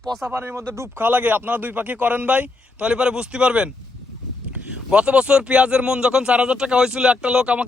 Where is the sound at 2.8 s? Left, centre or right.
Centre.